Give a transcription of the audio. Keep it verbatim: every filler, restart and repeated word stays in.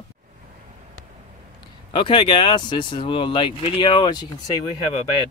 Okay guys, this is a little late video. As you can see, we have a bad